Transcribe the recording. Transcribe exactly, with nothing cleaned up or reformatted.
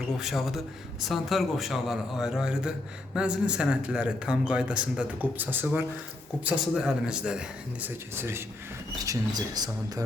Qovşağıdır. Sanitar qovşaqları ayrı-ayrıdır. Mənzilin sənədləri tam qaydasındadır. Qupçası var. Qupçası da əlimizdədir. İndi isə keçirik ikinci sanitar.